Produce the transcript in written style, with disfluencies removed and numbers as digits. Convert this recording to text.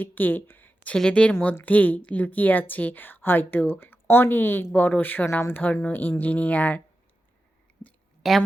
ছেলেদের মধ্যেই লুকিয়ে আছে হয়তো অনেক বড় স্বনামধন্য ইঞ্জিনিয়ার।